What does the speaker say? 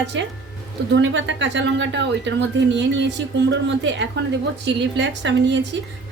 আছে। তো ধনেপাতা কাঁচা লঙ্কাটা ওইটার মধ্যে নিয়ে নিয়েছি। কুমড়োর মধ্যে এখন দেবো চিলি ফ্লেক্স আমি নিয়েছি।